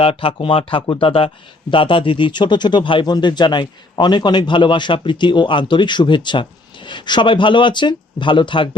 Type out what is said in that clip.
ঠাকুমা, ঠাকুরদাদা, দাদা, দিদি, ছোট ছোট ভাই বোনদের জানাই অনেক অনেক ভালোবাসা, প্রীতি ও আন্তরিক শুভেচ্ছা। সবাই ভালো আছেন, ভালো থাকবেন।